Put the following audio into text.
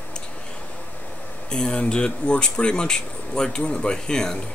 And it works pretty much like doing it by hand.